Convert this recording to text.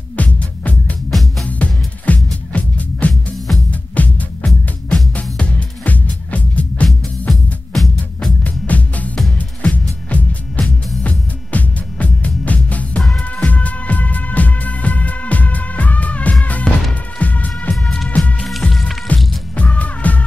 (no speech)